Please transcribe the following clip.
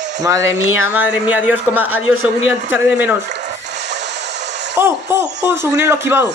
Madre mía, madre mía, adiós, adiós, Shogunyan, te echaré de menos. ¡Oh, oh, oh! Shogunyan lo ha esquivado.